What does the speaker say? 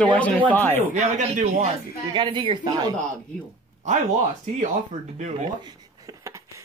Where's your thigh? Yeah, we gotta do one. We gotta do your thigh. Heel, dog. Heel. I lost. He offered to do it.